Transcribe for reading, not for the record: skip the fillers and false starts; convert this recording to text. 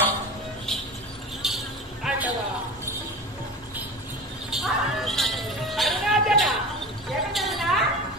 ஆண்டவா, அருணாச்சலா.